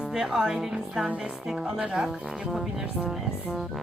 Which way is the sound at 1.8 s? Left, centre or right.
Right.